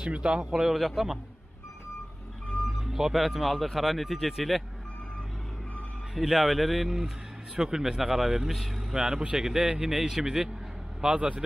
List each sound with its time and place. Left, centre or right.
0.0 s speech: centre
2.8 s speech: centre
6.1 s speech: centre; by 11.4 s right